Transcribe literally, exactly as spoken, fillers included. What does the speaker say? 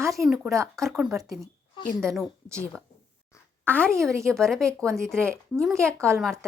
ಆರ್ಯನ್ನು ಕೂಡ ಕರ್ಕೊಂಡು ಬರ್ತೀನಿ ಎಂದನು ಜೀವ. ಆರ್ಯವರಿಗೆ ಬರಬೇಕು ಅಂದಿದ್ರೆ ನಿಮಗೆ ಯಾಕೆ ಕಾಲ್ ಮಾಡ್ತಾರೆ?